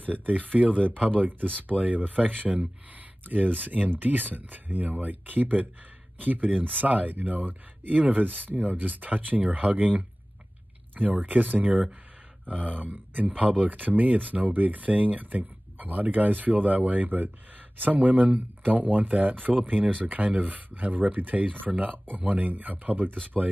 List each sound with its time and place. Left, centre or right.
0.0 s speech: right
13.4 s speech: right